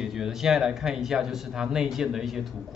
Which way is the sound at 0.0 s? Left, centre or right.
Centre.